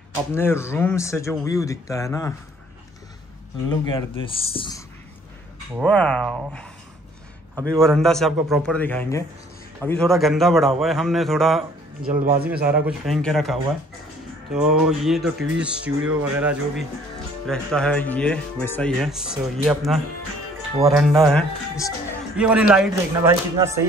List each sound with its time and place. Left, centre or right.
0.3 s speech: centre
3.6 s speech: centre
5.8 s speech: centre
7.5 s a man's voice: centre
7.8 s speech: centre
12.1 s speech: right
12.6 s speech: centre